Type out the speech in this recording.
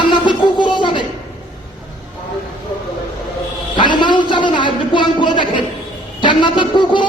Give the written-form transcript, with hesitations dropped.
জান্নাতে কুকুরও যাবে, খালি মানুষ যাবে না। আপনি কোরআন পড়ে দেখেন, জান্নাতে কুকুরও।